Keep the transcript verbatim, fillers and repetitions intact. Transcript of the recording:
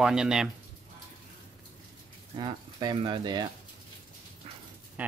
Nha anh em. Đó, tem nội địa.